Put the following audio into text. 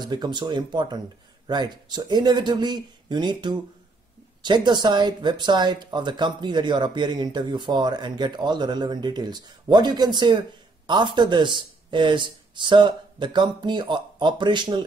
Become so important, right? So inevitably, you need to check the website of the company that you are appearing interview for and get all the relevant details. What you can say after this is, sir, the company operational